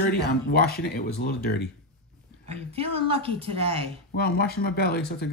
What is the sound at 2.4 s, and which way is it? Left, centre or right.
A woman's voice, centre.